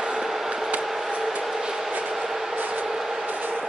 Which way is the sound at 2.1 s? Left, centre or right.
Centre.